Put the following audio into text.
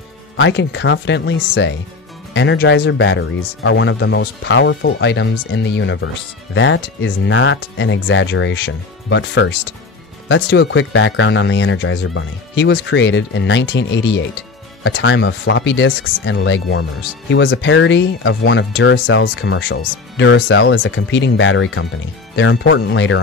I can confidently say Energizer batteries are one of the most powerful items in the universe. That is not an exaggeration. But first, let's do a quick background on the Energizer Bunny. He was created in 1988, a time of floppy disks and leg warmers. He was a parody of one of Duracell's commercials. Duracell is a competing battery company. They're important later.